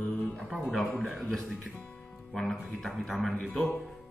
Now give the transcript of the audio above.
Apa udah agak sedikit warna kehitam-hitaman gitu.